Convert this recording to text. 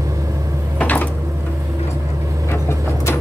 (no speech)